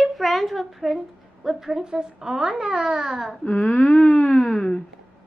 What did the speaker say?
Friends with Princess Anna.